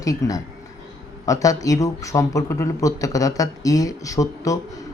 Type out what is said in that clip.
ঠিক নয়। অর্থাৎ এরূপ সম্পর্কটি হলো প্রত্যাখ্যাত, অর্থাৎ এ সত্য।